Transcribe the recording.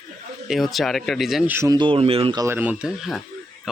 এই হচ্ছে আরেকটা ডিজাইন, সুন্দর মেরুন কালারের মধ্যে, হ্যাঁ।